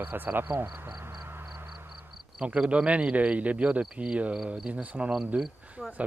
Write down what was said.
Face à la pente. Donc le domaine, il est bio depuis 1992. Ouais. Ça